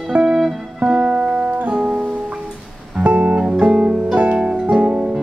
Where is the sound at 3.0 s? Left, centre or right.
Right.